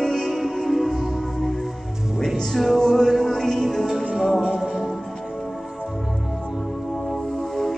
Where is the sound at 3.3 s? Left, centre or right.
Centre.